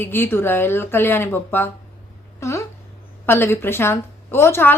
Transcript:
Geethu royal, Kalyani బొప్ప, పల్లవి ప్రశాంత్, చాలా.